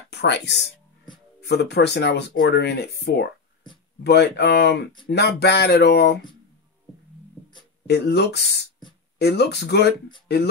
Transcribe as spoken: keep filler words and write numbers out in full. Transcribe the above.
Price for the person I was ordering it for. But um, not bad at all. It looks, it looks good. It